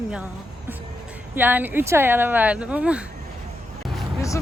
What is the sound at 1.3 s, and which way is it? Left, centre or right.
Speech, centre.